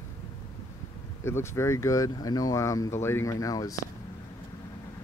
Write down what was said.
It looks very good. I know the lighting right now is